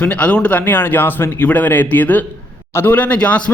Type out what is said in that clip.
അതുകൊണ്ട് തന്നെയാണ് ജാസ്മിൻ ഇവിടെ വരെ എത്തിയത്. അതുപോലെ തന്നെ ജാസ്മിൻ.